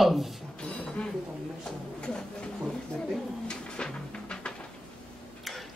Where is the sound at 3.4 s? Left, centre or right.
Left.